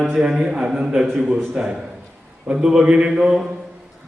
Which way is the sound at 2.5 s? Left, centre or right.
Centre.